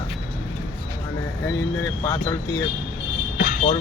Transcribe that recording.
અને એની અંદર એક પાછળથી એક ફોર.